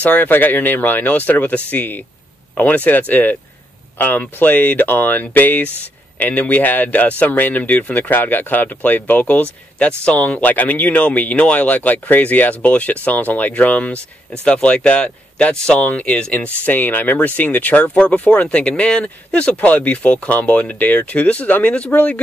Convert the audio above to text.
Sorry if I got your name wrong. I know it started with a C. I want to say that's it. Played on bass, and then we had some random dude from the crowd got caught up to play vocals. That song, like, I mean, you know me. You know I like crazy-ass bullshit songs on, like, drums and stuff like that. That song is insane. I remember seeing the chart for it before and thinking, man, this will probably be full combo in a day or two. This is, I mean, it's really good.